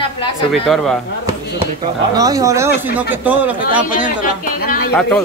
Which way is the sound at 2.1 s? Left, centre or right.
Centre.